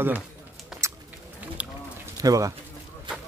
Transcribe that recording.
हे बघा.